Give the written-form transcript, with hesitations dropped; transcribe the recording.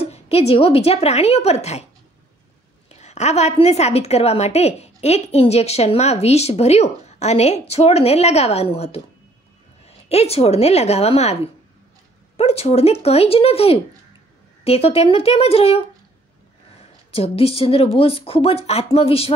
કે જેવો બીજા પ્રાણીઓ પર થાય. આ વાતને સાબિત કરવા માટે એક ઇન્જેક્શનમાં વિષ ભર્યું અને છોડને લગાવવાનું હતું. એ છોડને લગાવવામાં આવ્યું, પણ છોડને કંઈ જ ન થયું. તે તો તેમનો તેમ જ રહ્યો. જગદીશચંદ્ર બોઝ ખૂબ જ આત્મવિશ્વાસ.